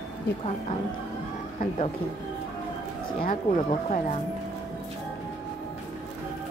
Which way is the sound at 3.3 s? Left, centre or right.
Left.